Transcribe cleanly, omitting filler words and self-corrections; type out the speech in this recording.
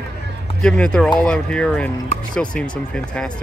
Giving it their all out here and still seeing some fantastic.